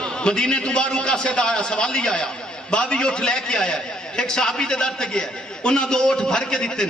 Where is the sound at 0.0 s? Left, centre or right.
Left.